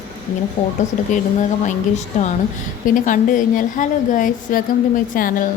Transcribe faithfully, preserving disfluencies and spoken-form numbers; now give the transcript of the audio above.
ഇങ്ങനെ ഫോട്ടോസൊക്കെ ഇടുന്നതൊക്കെ ഭയങ്കര ഇഷ്ടമാണ്. പിന്നെ കണ്ടു കഴിഞ്ഞാൽ "Hello guys, welcome to my channel."